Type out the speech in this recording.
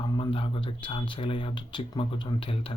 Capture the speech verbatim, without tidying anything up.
ಅಮ್ಮಂದು ಆಗೋದಕ್ಕೆ ಚಾನ್ಸ್ ಇಲ್ಲ, ಯಾವುದು ಚಿಕ್ಕ ಮಗುದು ಅಂತ ಹೇಳ್ತಾನೆ.